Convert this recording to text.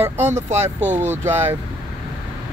On the fly four-wheel drive.